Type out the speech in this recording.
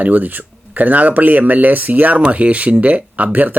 അനുവദിച്ചു. Karunagappally MLA CR മഹേഷിന്റെ അഭ്യർത്ഥന.